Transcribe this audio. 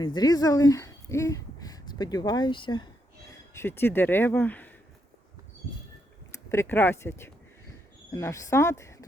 Зрізали і сподіваюся, що ці дерева прикрасять наш сад.